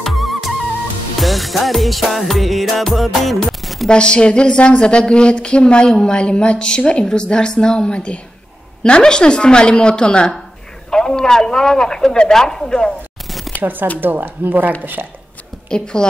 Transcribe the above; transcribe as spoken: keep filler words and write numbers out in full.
Духтари шаҳрира бибин. Ба Шердил занг зада гӯяд, ки маю муаллима чӣ ба имрӯз дарс наомадӣ? Намешиносӣ муаллимотона? Он муаллима вақти ба дарс будам. чорсад доллар муборак бошад. И пула.